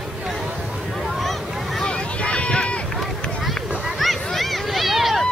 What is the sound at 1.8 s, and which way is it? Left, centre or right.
Boat, left.